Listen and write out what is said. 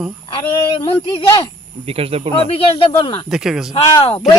আরে মন্ত্রী যে বিকাশ দেববর্মা। ও বিকাশ দেববর্মা। দেখে গেছে। হ্যাঁ।